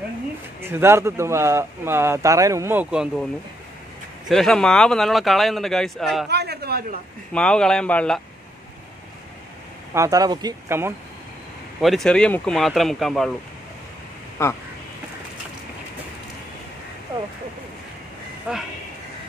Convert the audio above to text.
സിദ്ധാർത്ഥ് തറയിൽ ഉമ്മ വെക്കുവാന്ന് തോന്നുന്നു. സുരേഷ് മാവ് നല്ലോണം കളയുന്നുണ്ട് ഗൈസ്. മാവ് കളയാൻ പാടില്ല. ആ തല പൊക്കി, കമോൺ. ഒരു ചെറിയ മുക്ക് മാത്രമേ മുക്കാൻ പാടുള്ളൂ. ആ.